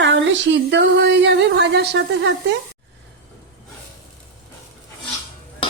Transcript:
তাহলে সিদ্ধও হয়ে যাবে ভাজার সাথে সাথে।